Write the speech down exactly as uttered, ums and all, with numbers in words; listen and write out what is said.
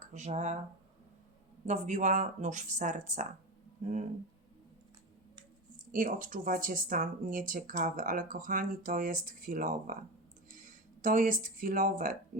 Że no wbiła nóż w serce. Hmm. I odczuwacie stan nieciekawy, ale kochani, to jest chwilowe. To jest chwilowe.